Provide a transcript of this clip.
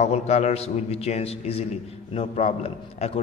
Toggle colors will be changed easily, no problem.